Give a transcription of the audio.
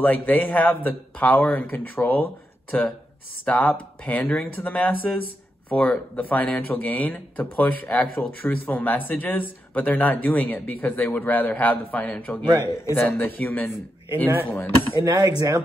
Like, they have the power and control to stop pandering to the masses for the financial gain, to push actual truthful messages, but they're not doing it because they would rather have the financial gain than the human influence. In that example,